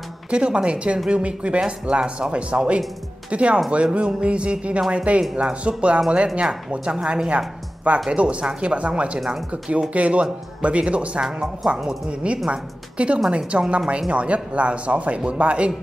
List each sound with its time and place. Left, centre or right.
0.3 s speech: right
1.2 s speech: right
11.1 s a woman's voice: centre